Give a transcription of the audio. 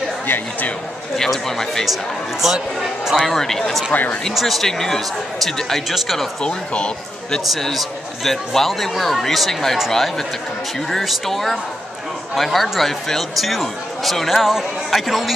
Yeah, you do. You have to blur my face out. It's But priority. That's priority. Interesting news. Today, I just got a phone call that says that while they were erasing my drive at the computer store, my hard drive failed too. So now I can only